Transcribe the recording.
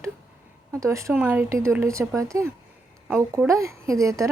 ಮತ್ತು ಅಷ್ಟು ಮಾಡಿಟ್ಟಿದ್ದೀವಲ್ಲ ಚಪಾತಿ, ಅವು ಕೂಡ ಇದೇ ಥರ.